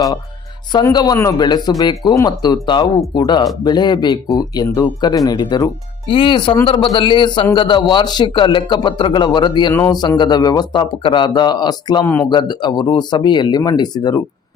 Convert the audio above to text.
ಸಂಘವನ್ನು ಬೆಳೆಸಬೇಕು ಮತ್ತು ತಾವು ಕೂಡ ಬೆಳೆಯಬೇಕು ಎಂದು ಕರೆ ನೀಡಿದರು. ಈ ಸಂದರ್ಭದಲ್ಲಿ ಸಂಘದ ವಾರ್ಷಿಕ ಲೆಕ್ಕಪತ್ರಗಳ ವರದಿಯನ್ನು ಸಂಘದ ವ್ಯವಸ್ಥಾಪಕರಾದ ಅಸ್ಲಂ ಮೊಗದ್ ಅವರು ಸಭೆಯಲ್ಲಿ ಮಂಡಿಸಿದರು.